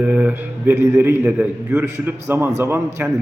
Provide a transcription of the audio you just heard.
Velileriyle de görüşülüp zaman zaman kendi.